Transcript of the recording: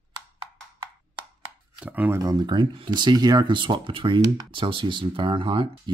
So I'm going to leave it on the green. You can see here I can swap between Celsius and Fahrenheit.